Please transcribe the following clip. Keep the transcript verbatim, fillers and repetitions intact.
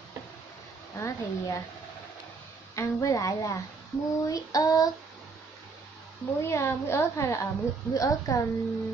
Đó thì ăn với lại là muối ớt, muối uh, muối ớt hay là à, muối, muối ớt um,